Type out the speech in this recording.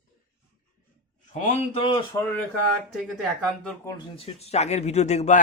সমান্তরাল সরলরেখার থেকে তো একান্তর কোণ সৃষ্টি, আগের ভিডিও দেখবা।